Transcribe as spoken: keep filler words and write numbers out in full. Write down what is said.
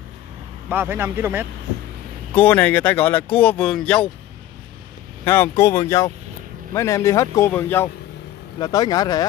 ba phẩy năm ki lô mét. Cua này người ta gọi là cua vườn dâu. Thấy không? Cua vườn dâu. Mấy anh em đi hết cua vườn dâu là tới ngã rẽ.